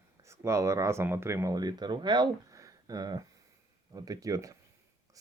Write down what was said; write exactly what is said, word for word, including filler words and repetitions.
Склали разом, отримали літеру L. Е, Отакі от.